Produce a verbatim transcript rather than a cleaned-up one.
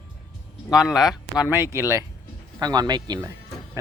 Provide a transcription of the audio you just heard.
งอนเหรอ งอนไม่กินเลย ถ้างอนไม่กินเลย